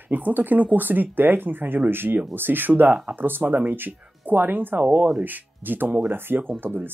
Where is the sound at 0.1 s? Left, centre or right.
Right.